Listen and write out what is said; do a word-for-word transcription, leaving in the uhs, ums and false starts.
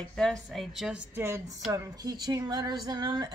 Like this, I just did some keychain letters in them.